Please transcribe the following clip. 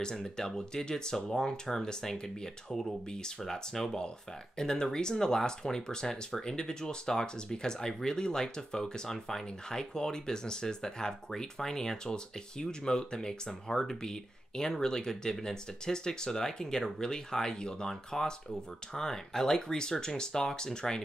Is in the double digits, so long term, this thing could be a total beast for that snowball effect. And then the reason the last 20% is for individual stocks is because I really like to focus on finding high quality businesses that have great financials, a huge moat that makes them hard to beat, and really good dividend statistics so that I can get a really high yield on cost over time. I like researching stocks and trying to